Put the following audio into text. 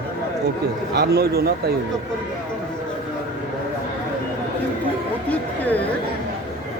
ওকে, আর নইরো না, তাই হলো। পরিবর্তন হচ্ছে, কিন্তু অতীতকে।